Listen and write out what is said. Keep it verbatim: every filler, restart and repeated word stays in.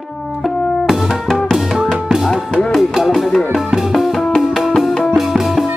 Asik kalau pede.